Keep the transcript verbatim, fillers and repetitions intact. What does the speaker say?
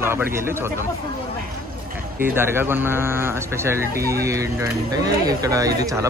లోపలికి వెళ్ళి చూద్దాం. ఈ దర్గాకు ఉన్న స్పెషాలిటీ ఏంటంటే ఇక్కడ ఇది చాలా.